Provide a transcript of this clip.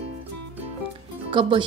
Cup.